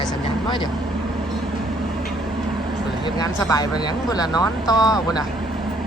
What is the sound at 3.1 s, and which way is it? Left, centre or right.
Speech, centre.